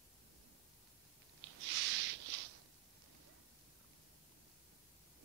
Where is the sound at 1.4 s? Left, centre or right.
Right.